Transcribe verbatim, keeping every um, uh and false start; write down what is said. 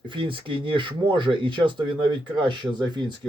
Фінський ніж може, і часто він навіть краще за фінський.